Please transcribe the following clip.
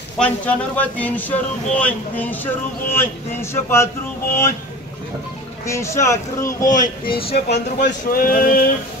95 रुपये, 300 रुपये, 300 रुपये, 305 रुपये, 311 रुपये, 315 रुपये, 100.